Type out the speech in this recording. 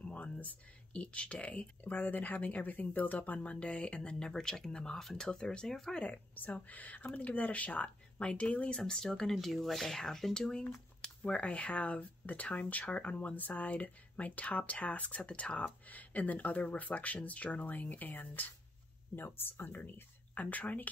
Ones each day, rather than having everything build up on Monday and then never checking them off until Thursday or Friday. So I'm going to give that a shot. My dailies, I'm still going to do like I have been doing, where I have the time chart on one side, my top tasks at the top, and then other reflections, journaling, and notes underneath. I'm trying to